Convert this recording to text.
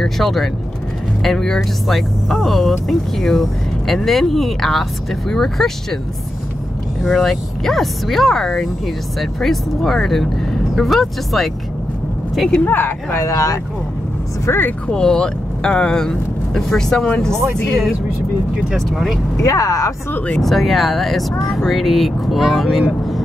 Your children. And we were just like, oh, thank you. And then he asked if we were Christians. And we were like, yes, we are. And he just said, praise the Lord. And we were both just like taken back by that. Very cool. It's very cool. And for someone to The whole idea is we should be a good testimony. Yeah, absolutely. So yeah, that is pretty cool. I mean,